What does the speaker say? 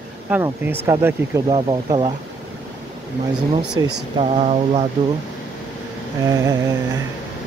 Ah não, tem escada aqui que eu dou a volta lá. Mas eu não sei se tá ao lado.